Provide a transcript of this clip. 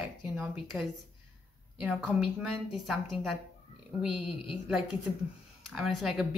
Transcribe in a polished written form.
You know, because, you know, commitment is something that we like, it's a, I want to say like a